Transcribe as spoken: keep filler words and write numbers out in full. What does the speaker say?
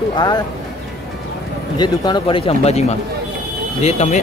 આ જે દુકાનો પડે છે અંબાજીમાં, જે તમે.